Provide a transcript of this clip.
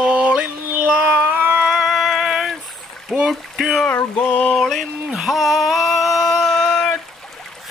In life, put your goal in heart.